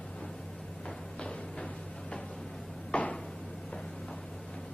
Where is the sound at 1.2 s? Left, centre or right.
Left.